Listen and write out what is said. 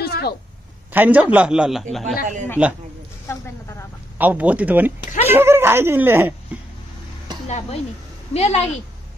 खाइदिन्छौ? ल ल ल ल ल ल। अब बहुत तितो पनि के गरी खायो यिनले? ल बहिनी, मेरो लागि।